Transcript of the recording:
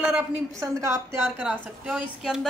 Colour अपनी पसंद का आप तैयार करा सकते हो इसके अंदर।